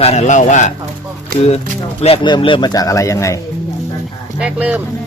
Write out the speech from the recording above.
เล่าว่า คือแรกเริ่มมาจากอะไรยังไง แรกเริ่ม